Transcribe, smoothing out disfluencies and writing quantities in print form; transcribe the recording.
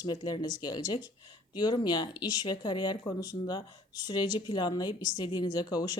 Kısmetleriniz gelecek. Diyorum ya, iş ve kariyer konusunda süreci planlayıp istediğinize kavuşabilirsiniz.